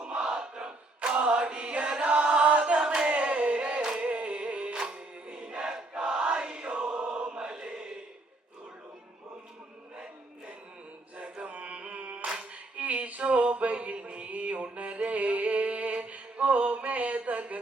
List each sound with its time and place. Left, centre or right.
0.1 s a sound: right
0.5 s battle cry: right
1.1 s chant: right
2.4 s choir: right
2.8 s a sound: right
3.1 s a sound: right
4.0 s music: right
4.7 s music: right
6.3 s choir: right
11.4 s music: right
12.8 s a sound: right
14.3 s music: right
16.0 s mantra: right